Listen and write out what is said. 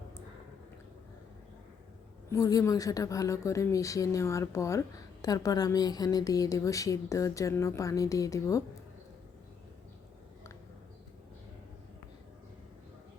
মুরগির মাংসটা ভালো করে মিশিয়ে নেওয়ার পর তারপর আমি এখানে দিয়ে দেব সিদ্ধর জন্য পানি দিয়ে দিব।